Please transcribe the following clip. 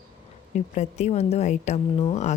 ನೀವು ಪ್ರತಿಯೊಂದು ಐಟಮ್ನು.